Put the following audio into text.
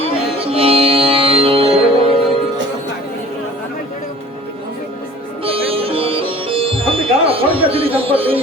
Ambika, Swarga Siri Sampatti.